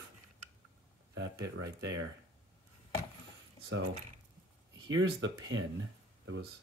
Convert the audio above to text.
That bit right there. So here's the pin that was.